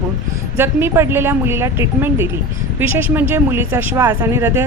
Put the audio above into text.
जखमी पडलेल्या मुलीला ट्रीटमेंट दिली. विशेष म्हणजे मुलीचा श्वास आणि हृदय.